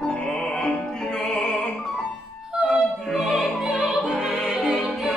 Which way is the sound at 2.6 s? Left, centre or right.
Centre.